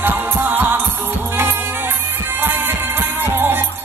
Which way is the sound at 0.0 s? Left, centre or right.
Right.